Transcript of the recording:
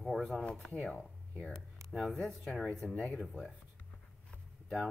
Horizontal tail here. Now this generates a negative lift.